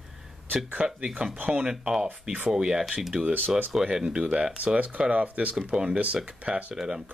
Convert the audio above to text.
to cut the component off before we actually do this. So let's go ahead and do that. So let's cut off this component. This is a capacitor that I'm